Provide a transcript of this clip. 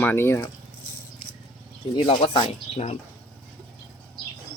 มาณนี้นะครับ ทีนี้เราก็ใส่นะครับ